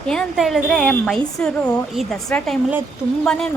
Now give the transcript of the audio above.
ಏನಂತ ಹೇಳಿದ್ರೆ, ಮೈಸೂರು ಈ ದಸರಾ ಟೈಮಲ್ಲೇ ತುಂಬಾ.